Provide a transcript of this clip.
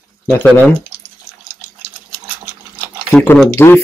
مثلا فيكم تضيفوا.